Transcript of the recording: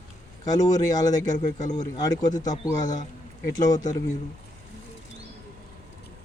కలువురి, వాళ్ళ దగ్గరకు పోయి కలువురి. ఆడికి పోతే తప్పు కాదా? ఎట్లా పోతారు మీరు?